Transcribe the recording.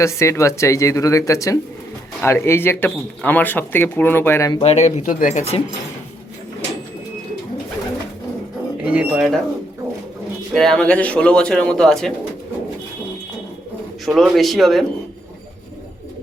Set বাচ্চা, এই যে দুটো দেখতে পাচ্ছেন। আর এই যে একটা আমার সব থেকে পুরনো পায়রা, আমি পায়রাটাকে ভিতর দেখাচ্ছি। এই যে পায়রাটা প্রায় আমার কাছে 16 বছরের মতো আছে, 16-র বেশি হবে।